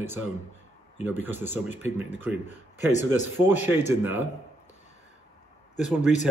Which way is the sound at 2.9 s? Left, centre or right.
Left.